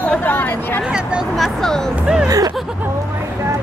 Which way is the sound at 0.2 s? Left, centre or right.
Left.